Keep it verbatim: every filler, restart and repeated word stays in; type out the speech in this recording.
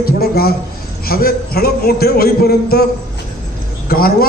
थोडं गा हवेत फळं मोठे होईपर्यंत गारवा.